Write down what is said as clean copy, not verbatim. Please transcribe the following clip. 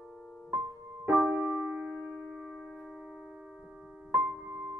(no speech)